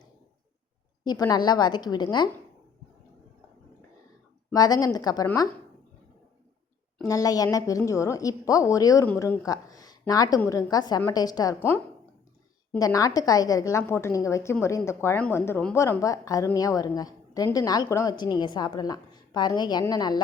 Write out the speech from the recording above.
இப்போ நல்லா வதக்கி விடுங்க. வதங்கினதுக்கப்புறமா நல்லா எண்ணெய் பிரிஞ்சு வரும். இப்போது ஒரே ஒரு முருங்கைக்காய், நாட்டு முருங்கைக்காய் செம்ம டேஸ்ட்டாக இருக்கும். இந்த நாட்டு காய்கறிகள்லாம் போட்டு நீங்கள் வைக்கும்போது இந்த குழம்பு வந்து ரொம்ப ரொம்ப அருமையாக வருங்க. 2 நாள் கூட வச்சு நீங்கள் சாப்பிடலாம். பாருங்கள், எண்ணெய் நல்லா.